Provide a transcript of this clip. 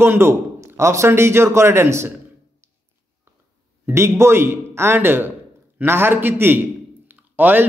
Kondo. Option D is your correct answer. Digboi and Naharkatiya oil.